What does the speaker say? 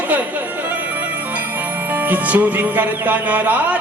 की चोरी करताना.